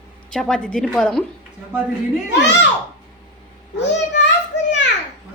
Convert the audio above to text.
చపాతీ తినిపోదాము. చపాతీ తిని.